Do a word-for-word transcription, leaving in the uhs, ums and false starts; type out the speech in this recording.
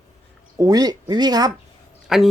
อุ๊ยพี่พี่ครับ อันนี้